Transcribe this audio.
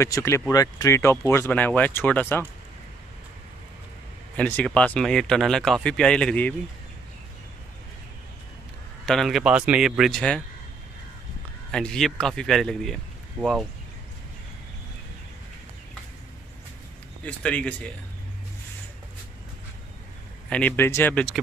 बच्चों के लिए पूरा tree top course बनाया हुआ है छोटा सा। एंड इसी के पास में ये टनल है, काफ़ी प्यारी लग रही है ये भी। टनल के पास में ये ब्रिज है एंड ये काफ़ी प्यारी लग रही है। वाओ, इस तरीके से है। एंड ये ब्रिज है, ब्रिज के।